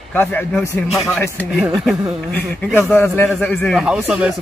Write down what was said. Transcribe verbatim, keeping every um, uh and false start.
Kaafi Cabdimaam sameeyey, maqa waxay sameeyey, inkastoo isleen asaa u sameeyey. Waxa u samaysa.